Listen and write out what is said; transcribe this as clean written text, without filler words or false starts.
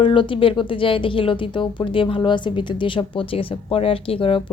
লতি বের করতে যাই দেখি লতি তো উপর দিয়ে ভালো আছে, ভিতর দিয়ে সব পচে গেছে। পরে আর কি করার।